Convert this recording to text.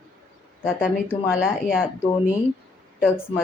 तर आता मी तुम्हाला या दोन्ही टक्समध्ये.